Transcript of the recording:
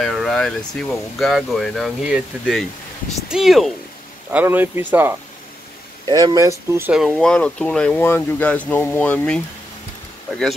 All right, let's see what we got going on here today. Stihl. I don't know if it's a MS271 or 291. You guys know more than me. I guess.